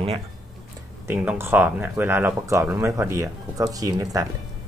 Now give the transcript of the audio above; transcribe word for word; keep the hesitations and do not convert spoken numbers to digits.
เนี่ย ติ่งตรงขอบเนี่ยเวลาเราประกอบแล้วไม่พอดีผมก็คีมนี่ตัดเลย